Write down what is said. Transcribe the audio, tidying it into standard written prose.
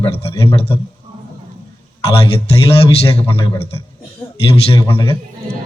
పెడతారు. ఏం పెడతారు? అలాగే తైలాభిషేక పండుగ పెడతారు. ఏ అభిషేక పండుగ?